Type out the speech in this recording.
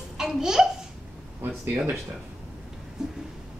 And this? What's the other stuff?